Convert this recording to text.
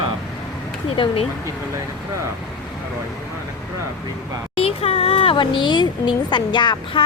ที่ตรงนี้ มากินกันเลยนะครับ อร่อยมากๆนะครับริงป่า นี่ค่ะ วันนี้หนิงสัญญาพา